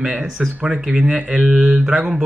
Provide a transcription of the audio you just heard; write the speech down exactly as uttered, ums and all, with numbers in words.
Mes se supone que viene el Dragon Ball.